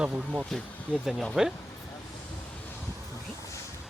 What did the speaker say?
Znowuż motyw jedzeniowy. Dobrze.